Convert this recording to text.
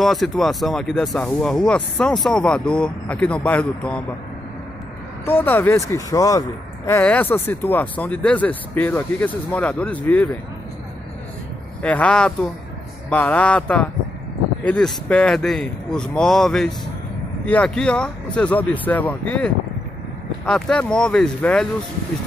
A situação aqui dessa rua, Rua São Salvador, aqui no bairro do Tomba. Toda vez que chove, é essa situação de desespero aqui que esses moradores vivem. É rato, barata, eles perdem os móveis. E aqui, ó, vocês observam aqui, até móveis velhos estão.